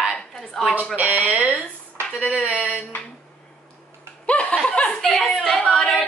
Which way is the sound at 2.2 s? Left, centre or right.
Centre.